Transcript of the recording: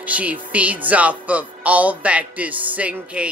She feeds off of all that is sinking.